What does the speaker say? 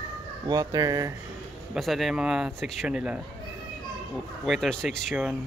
Water, basta na yung mga section nila. Water section.